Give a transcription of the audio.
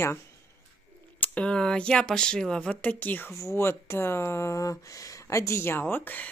Я пошила вот таких вот одеялок.